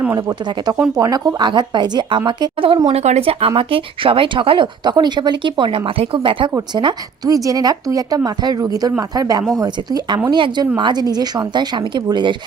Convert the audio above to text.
মনে পড়তে থাকে। তখন পর্ণা খুব আঘাত পায় যে আমাকে, তখন মনে করে যে আমাকে সবাই ঠকালো। তখন ঈশা বলে, কি পর্ণা, মাথায় খুব ব্যথা করছে না? তুই জেনে রাখ, তুই একটা মাথার রুগী, তোর মাথার ব্যামো হয়েছে, তুই এমনই একজন মা যে নিজের সন্তান স্বামীকে ভুলে যাস।